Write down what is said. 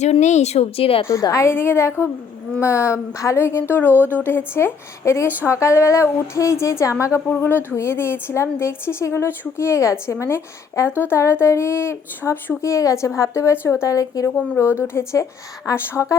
জন্যেই সবজির এত দাম। আর এদিকে দেখো ভালোই কিন্তু রোদ উঠেছে। এদিকে সকালবেলা উঠেই যে জামা কাপড়গুলো ধুয়ে দিয়েছিলাম, দেখছি সেগুলো শুকিয়ে গেছে। মানে এত তাড়াতাড়ি সব শুকিয়ে গেছে, ভাবতে পারছো তাহলে কীরকম রোদ উঠেছে। আর সকাল।